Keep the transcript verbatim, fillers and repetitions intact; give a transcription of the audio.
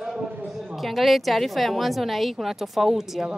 Ukiangalia taarifa ya mwanzo na hii kuna tofauti hapa.